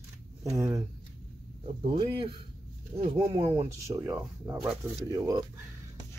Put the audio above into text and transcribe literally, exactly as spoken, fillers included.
And I believe there's one more I wanted to show y'all, and I'll wrap this video up.